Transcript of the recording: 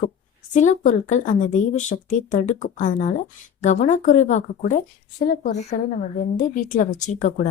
சில பொருட்கள் அந்த தெய்வ சக்தியை தடுக்கும். அதனால் கவனக்குறைவாக கூட சில பொருட்களை நம்ம வந்து வீட்டில் வச்சிருக்கக்கூடாது.